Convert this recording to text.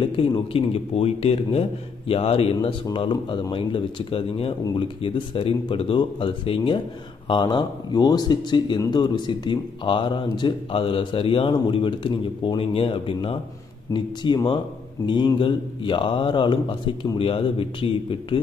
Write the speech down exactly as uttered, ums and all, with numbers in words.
இலக்கை நோக்கி நீங்கள் போயிட்டே இருங்க. யார் என்ன சொன்னாலும் அதை மைண்டில் வச்சுக்காதீங்க. உங்களுக்கு எது சரின்னு படுதோ அதை செய்யுங்க. ஆனால் யோசித்து எந்த ஒரு விஷயத்தையும் ஆராய்ஞ்சு அதில் சரியான முடிவெடுத்து நீங்கள் போனீங்க அப்படின்னா நிச்சயமாக நீங்கள் யாராலும் அசைக்க முடியாத வெற்றியை பெற்று.